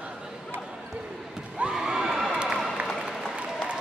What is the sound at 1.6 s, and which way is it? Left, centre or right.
Children shouting, centre.